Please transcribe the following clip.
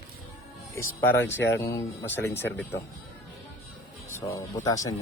Is parang siyang masilencer dito. So, butasan niya.